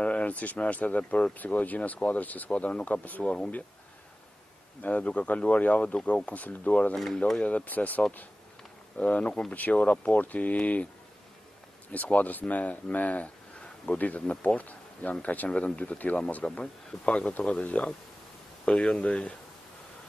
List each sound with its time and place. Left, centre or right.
0.0 s speech: left
3.3 s speech: centre
4.8 s speech: left
11.9 s speech: left